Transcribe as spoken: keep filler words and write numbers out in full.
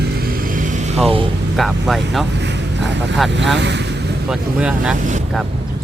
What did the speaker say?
เข้ากราบไหว้เนาะอ่าพระธาตุอีหัง ก่อนสิเมื่อนะกับ